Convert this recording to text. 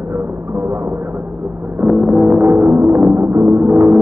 Colorado.